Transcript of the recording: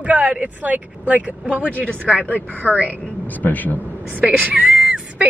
Good. It's like, what would you describe? Like purring. Spaceship. Spaceship.